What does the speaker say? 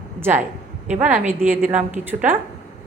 যায়। এবার আমি দিয়ে দিলাম কিছুটা।